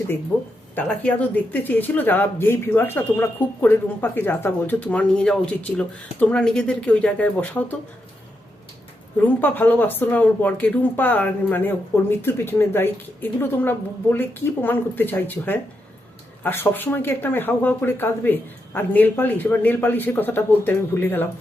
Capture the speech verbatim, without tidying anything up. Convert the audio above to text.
দেখবো। তারা কি আদৌ দেখতে চেয়েছিল? যারা যেই ভিউয়ার্সরা তোমরা খুব করে রুম্পাকে যা তা বলছো, তোমার নিয়ে যাওয়া উচিত ছিল। তোমরা নিজেদেরকে ওই জায়গায় বসাও তো। রুম্পা ভালোবাসতো না ওর বরকে, রুম্পা আর মানে ওর মৃত্যুর পেছনে দায়ী, এগুলো তোমরা বলে কি প্রমাণ করতে চাইছো? হ্যাঁ, আর সবসময় কি একটা মেয়ে how how করে কাঁদবে? আর নেল পালিশ, এবার নেল পালিশের কথাটা বলতে আমি ভুলে গেলাম।